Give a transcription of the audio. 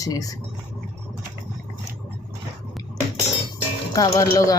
చేసి కవర్లో.